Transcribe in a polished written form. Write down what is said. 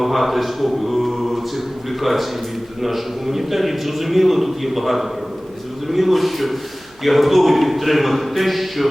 Вимагати цих публікацій від наших гуманітаріїв. Зрозуміло, тут є багато проблем. Зрозуміло, що я готовий підтримати те, що